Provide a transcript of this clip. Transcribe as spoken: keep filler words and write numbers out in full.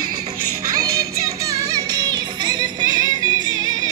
आई जवानी सर पे मेरे।